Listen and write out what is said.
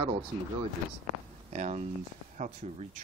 Adults in the villages and how to reach.